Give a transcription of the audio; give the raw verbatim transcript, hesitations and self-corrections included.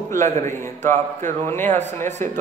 लग रही है, तो आपके रोने हंसने से तो।